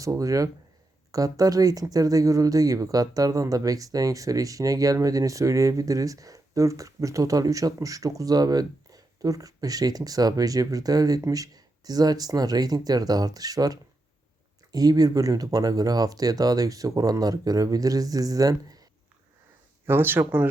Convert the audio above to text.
Olacak. Gaddar reytinglerde görüldüğü gibi Gaddar'dan da beklenen yükseliş yine gelmediğini söyleyebiliriz. 4.41 total, 3.69 AB, 4.45 reyting ABC1'de elde etmiş. Dizi açısından reytinglerde artış var. İyi bir bölümdü bana göre. Haftaya daha da yüksek oranlar görebiliriz diziden. Yalı Çapkını.